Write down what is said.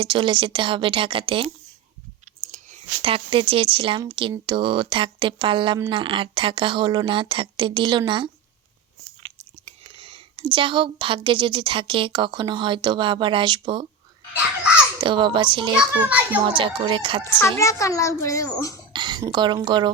চলে যেতে হবে ঢাকাতে। থাকতে চেয়েছিলাম কিন্তু থাকতে পারলাম না, আর থাকা হলো না, থাকতে দিল না। যা হোক, ভাগ্যে যদি থাকে কখনো হয়তো বা আবার আসবো। তো বাবা ছেলে খুব মজা করে খাচ্ছে গরম গরম।